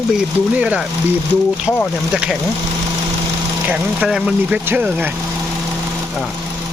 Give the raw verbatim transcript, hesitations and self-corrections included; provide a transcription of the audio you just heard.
บีบดูนี่ก็ได้ บีบดูท่อเนี่ยมันจะแข็ง แข็งแสดงมันมี pressure ไง อ่า